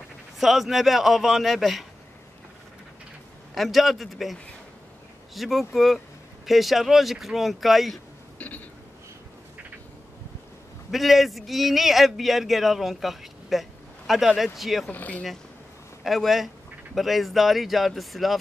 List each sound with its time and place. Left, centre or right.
0.4 s a man's voice: centre
3.5 s a man's voice: centre
8.4 s a sound: centre
10.9 s a man's voice: centre
14.9 s speech: centre
16.0 s a man's voice: centre